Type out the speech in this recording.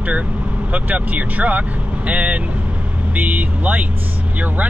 Hooked up to your truck, and the lights, your